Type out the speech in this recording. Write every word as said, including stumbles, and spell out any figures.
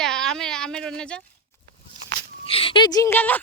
আমের আমের অন্য যা। এই জিঙ্গালা।